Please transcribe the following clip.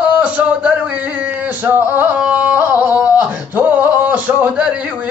شو درويشا تو شو.